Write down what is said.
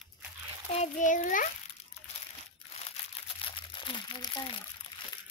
এই যেগুলো।